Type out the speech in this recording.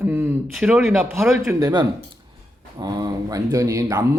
한 7월이나 8월쯤 되면 완전히.